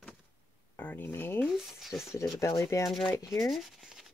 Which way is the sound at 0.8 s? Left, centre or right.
Left.